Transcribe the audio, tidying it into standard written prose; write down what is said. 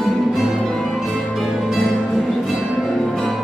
(no speech)